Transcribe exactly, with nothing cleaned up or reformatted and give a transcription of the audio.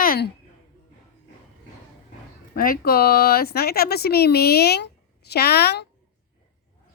Marcos, nakita ba si Miming? Siyang?